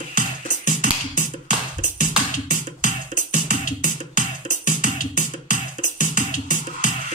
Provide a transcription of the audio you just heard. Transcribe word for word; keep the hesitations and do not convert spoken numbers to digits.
(no speech)